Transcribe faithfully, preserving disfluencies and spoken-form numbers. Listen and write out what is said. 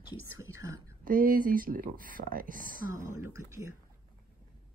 You sweetheart. There's his little face. Oh, look at you.